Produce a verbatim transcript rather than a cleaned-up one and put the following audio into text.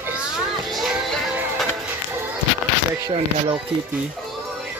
Section Hello Kitty.